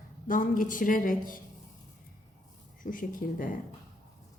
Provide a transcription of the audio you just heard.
Dan geçirerek şu şekilde.